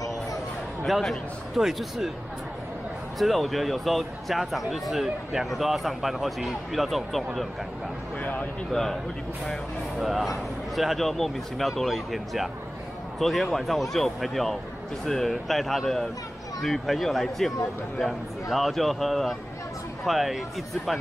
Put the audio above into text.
你知道就对，就是真的，我觉得有时候家长就是两个都要上班的话，其实遇到这种状况就很尴尬。对啊，一定的，会离不开啊。对啊，所以他就莫名其妙多了一天假。昨天晚上我就有朋友就是带他的女朋友来见我们这样子，然后就喝了快一支半。